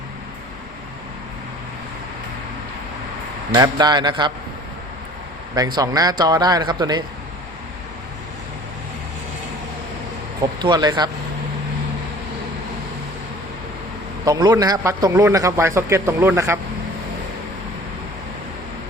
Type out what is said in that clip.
Map ได้นะครับ แบ่งสองหน้าจอได้นะครับตัวนี้ ครบถ้วนเลยครับ ตรงรุ่นนะฮะปลั๊กตรงรุ่นนะครับ Y socket ตรงรุ่นนะครับ